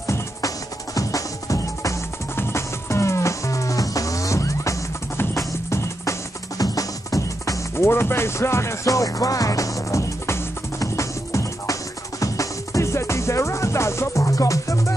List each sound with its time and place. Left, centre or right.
0.0 s music: left
2.3 s music: left
6.6 s music: left
7.7 s music: left